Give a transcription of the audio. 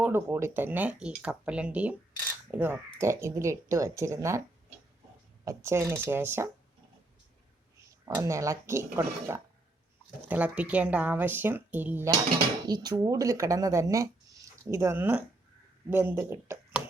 കൂടി തന്നെ ഈ കപ്പലണ്ടിയും ഇതൊക്കെ ഇതിലിട്ട് വച്ചതിന് ശേഷം ഒന്നിളക്കി കൊടുക്കുക. തിളപ്പിക്കേണ്ട ആവശ്യം ഇല്ല. ഈ ചൂടിൽ കിടന്ന് തന്നെ ഇതൊന്ന് വെന്ത് കിട്ടും.